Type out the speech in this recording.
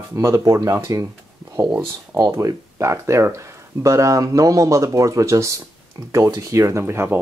Motherboard mounting holes all the way back there. But normal motherboards would just go to here, and then we have all